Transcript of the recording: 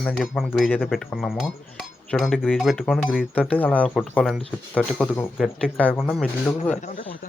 అని చెప్పి మనం గ్రీజ్ అయితే పెట్టుకున్నాము. చూడండి, గ్రీజ్ పెట్టుకొని గ్రీజ్ తోటి అలా కొట్టుకోవాలండి. సుత్తి తోటి కొద్దిగా గట్టిగా కాకుండా మెల్లిగా.